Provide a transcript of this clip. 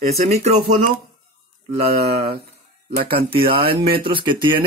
Ese micrófono, la cantidad en metros que tiene.